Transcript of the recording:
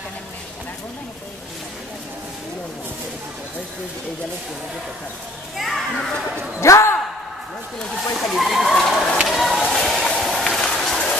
No, no, se trata es que ella los tiene que tocar. ¡Ya! No, es que no se puede salir porque está la barrera.